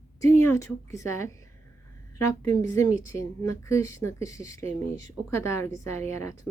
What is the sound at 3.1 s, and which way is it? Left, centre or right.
Speech, centre.